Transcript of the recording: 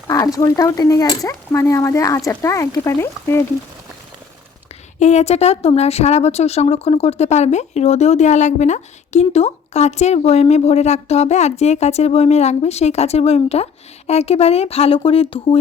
আর ঝোলটাও টেনে গেছে, মানে আমাদের আচারটা একেবারে রেডি। এই আচারটা তোমরা সারা বছর সংরক্ষণ করতে পারবে, রোদেও দেওয়া লাগবে না, কিন্তু কাচের বয়মে ভরে রাখতে হবে। আর যে কাচের বয়মে রাখবে সেই কাচের বয়মটা একেবারে ভালো করে ধুয়ে।